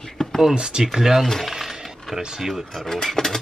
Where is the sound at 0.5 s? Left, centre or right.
Right.